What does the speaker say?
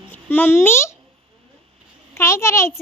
Mummy, काय करायचं?